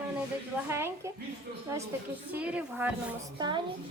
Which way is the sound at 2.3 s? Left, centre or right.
Centre.